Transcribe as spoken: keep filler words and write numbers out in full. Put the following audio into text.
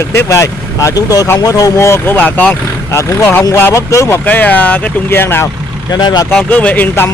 Trực tiếp về, à, chúng tôi không có thu mua của bà con, à, cũng không qua bất cứ một cái cái trung gian nào, cho nên bà con cứ việc yên tâm.